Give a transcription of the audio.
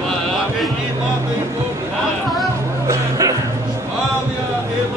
Shpallja e.